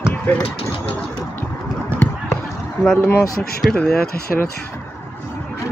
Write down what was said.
Müəllim olsa qışqırdı deyə təkərə düşdü.